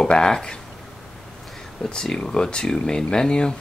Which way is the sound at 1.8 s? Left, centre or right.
Centre.